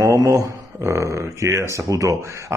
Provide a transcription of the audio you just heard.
Uomo che ha saputo